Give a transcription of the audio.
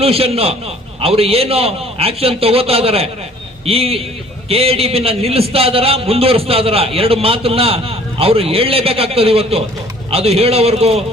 Solution ಅವರು ಏನು action ತಗೋತಾ ಇದಾರೆ, ಈ ಕೆಐಡಿಬಿ ನ ನಿಲ್ಲಿಸ್ತಾ ಇದಾರ, ಮುಂದುವರಿಸ್ತಾ ಇದಾರ, ಎರಡು ಮಾತನ್ನ ಅವರು ಹೇಳಲೇಬೇಕಾಗ್ತದೆ ಇವತ್ತು. ಅದು ಹೇಳೋವರೆಗೂ.